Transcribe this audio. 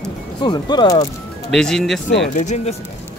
そうですね、プラレジンですね。そう、レジンですね。